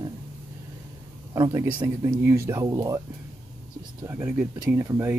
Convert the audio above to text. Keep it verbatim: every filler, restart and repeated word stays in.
I don't think this thing's been used a whole lot. Just I got a good patina from age.